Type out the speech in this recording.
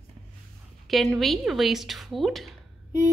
Can we waste food?